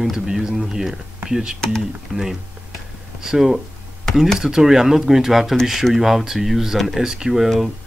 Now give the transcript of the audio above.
Going to be using here PHP name. So in this tutorial, I'm not going to actually show you how to use an SQL.